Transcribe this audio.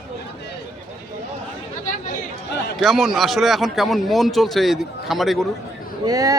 কেমন আসলে এখন কেমন মন চলছে এই খামারি গরুর?